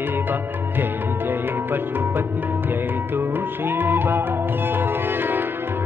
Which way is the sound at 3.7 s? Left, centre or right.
Right.